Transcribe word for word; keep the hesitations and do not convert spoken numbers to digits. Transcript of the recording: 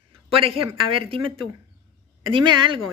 Por ejemplo, a ver, dime tú. Dime algo.